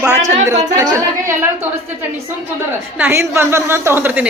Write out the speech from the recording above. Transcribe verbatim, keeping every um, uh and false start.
ಭಾಳ ಚಂದ ಇರುತ್ತೆ. ಎಲ್ಲಾರು ತೋರಿಸ್ತೈತೆ, ನೀ ಸುಮ್ ಕುಂದ್ರ. ನಾ ಹಿಂದ್ ಬಂದ್ ಬಂದ್ ಬಂದ್ ತಗೊಂಡಿರ್ತೀನಿ.